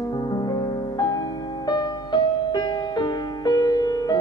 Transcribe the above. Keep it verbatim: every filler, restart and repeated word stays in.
(no speech)